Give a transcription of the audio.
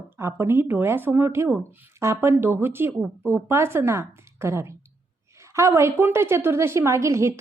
आपणही डोळ्यासमोर ठेवून आपण दोहोची उपासना करावी. हा वैकुंठ चतुर्दशी मागील हेतू.